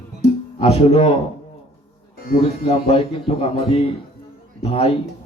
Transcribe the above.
আসলে নুর ইসলাম ভাই কিন্তু আমারই ভাই।